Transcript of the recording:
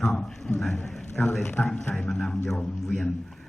ชอบนะก็เลยตั้งใจมานำโยมเวียน